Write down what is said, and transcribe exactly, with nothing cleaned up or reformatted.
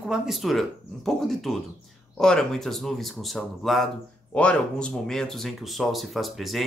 Uma mistura, um pouco de tudo. Ora, muitas nuvens com céu nublado, ora, alguns momentos em que o sol se faz presente.